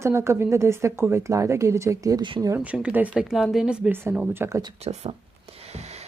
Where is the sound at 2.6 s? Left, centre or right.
Centre.